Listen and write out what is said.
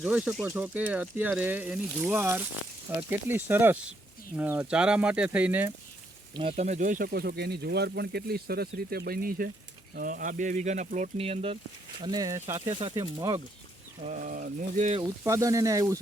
જોઈ શકો છો કે અત્યારે એની જુવાર કેટલી સરસ ચારા માટે થઈને તમે જોઈ શકો છો કે એની જુવાર પણ કેટલી સરસ રીતે બની છે આ 2 વીઘાના પ્લોટની અંદર. અને સાથે સાથે મગ નું જે ઉત્પાદન એને આવ્યું છે.